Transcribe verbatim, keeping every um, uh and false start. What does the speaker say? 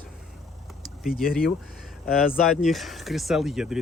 Підігрів е, задніх крісел є. Дивіться.